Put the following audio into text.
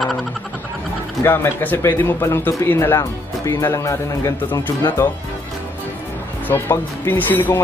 gamit kasi pwede mo palang tupiin na lang. Tupiin na lang natin ng ganito tong tube na to. So pag pinisil ko